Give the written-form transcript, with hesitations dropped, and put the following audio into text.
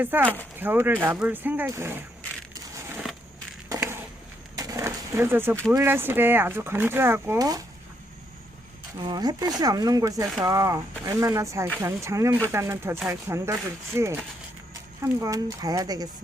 그래서 겨울을 나볼 생각이에요. 그래서 저 보일러실에 아주 건조하고 햇빛이 없는 곳에서 얼마나 잘 작년보다는 더 잘 견뎌줄지 한번 봐야 되겠습니다.